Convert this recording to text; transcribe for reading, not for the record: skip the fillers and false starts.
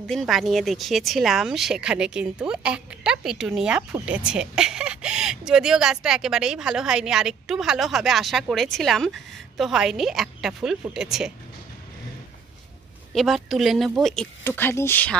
একদিন বানিয়ে দেখিয়েছিলাম, সেখানে কিন্তু একটা পিটুনিয়া ফুটেছে। যদিও গাছটা একেবারেই ভালো হয়নি, আর একটু ভালো হবে আশা করেছিলাম, তো হয়নি, একটা ফুল ফুটেছে। এবার তুলে নেব একটুখানি।